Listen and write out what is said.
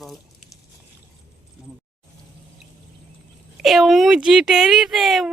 ஏ மூஞ்சி தெரியுதே.